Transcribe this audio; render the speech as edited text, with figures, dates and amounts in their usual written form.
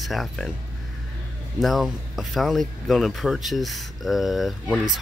Happen. Now, I'm finally going to purchase one of these.